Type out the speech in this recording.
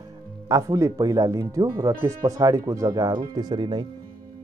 आफूले पहिला लिन्थ्यो र त्यस पछाडिको जग्गाहरू त्यसरी नै।